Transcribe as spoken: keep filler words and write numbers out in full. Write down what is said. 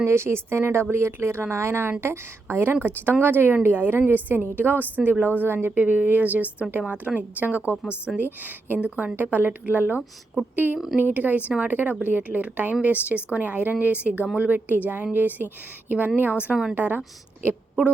చేసి ఇస్తేనే డబ్బులు ఇవ్వట్లేరు నాయన అంటే, ఐరన్ ఖచ్చితంగా చేయండి, ఐరన్ చేస్తే నీట్గా వస్తుంది బ్లౌజ్ అని చెప్పి వీడియోస్ చేస్తుంటే మాత్రం నిజంగా కోపం వస్తుంది. ఎందుకు అంటే పల్లెటూర్లలో కుట్టి నీట్గా ఇచ్చిన వాటికే డబ్బులు ఇవ్వట్లేరు. టైం వేస్ట్ చేసుకొని ఐరన్ చేసి గమ్ములు పెట్టి జాయిన్ చేసి ఇవన్నీ అవసరం అంటారా? ఎప్పుడు.